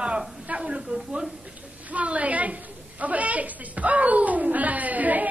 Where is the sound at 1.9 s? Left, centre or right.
Right.